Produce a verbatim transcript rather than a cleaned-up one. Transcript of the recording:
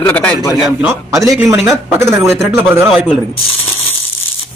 இடத்துல கட்டாயிருக்கு பாருங்க. ஆரம்பிக்கணும். அதிலே க்ளீன் பண்ணீங்கன்னா பக்கத்துல இருக்கக்கூடிய த்ரெட்ல போறதுக்கான வாய்ப்புகள் இருக்கு.